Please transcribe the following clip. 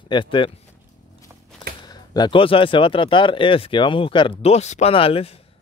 La cosa que se va a tratar es que vamos a buscar dos panales.